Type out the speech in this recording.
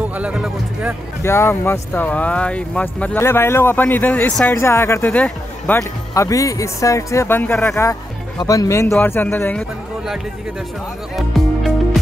अलग अलग हो चुके हैं। क्या मस्त है भाई, मस्त। मतलब भाई लोग अपन इधर इस साइड से आया करते थे, बट अभी इस साइड से बंद कर रखा है। अपन मेन द्वार से अंदर जाएंगे, अपन को लाडली जी के दर्शन होंगे।